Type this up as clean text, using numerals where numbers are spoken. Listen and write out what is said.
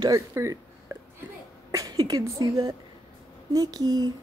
Dartford. You can see that. Nikki.